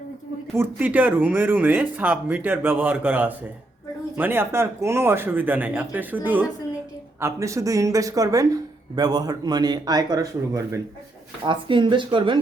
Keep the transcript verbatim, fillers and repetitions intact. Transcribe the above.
প্রতিটা রুমে রুমে সাবমিটার ব্যবহার করা আছে, মানে আপনার কোনো অসুবিধা নাই। আপনি শুধু আপনি শুধু ইনভেস্ট করবেন, ব্যবহার মানে আয় করা শুরু করবেন। আজকে ইনভেস্ট করবেন।